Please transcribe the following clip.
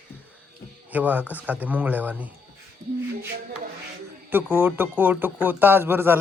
हे बघा कसं खाते मुंगळेवानी. टुकू टुकू टुकू तासभर झालं.